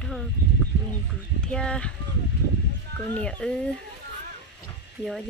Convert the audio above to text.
Thia cô nè ư. Giờ.